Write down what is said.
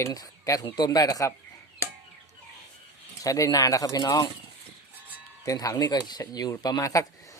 เป็นแก๊สหุงต้มได้นะครับ ใช้ได้นานนะครับพี่น้อง เต็มถังนี่ก็อยู่ประมาณสัก